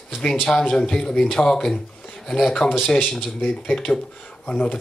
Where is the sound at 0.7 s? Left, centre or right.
Centre.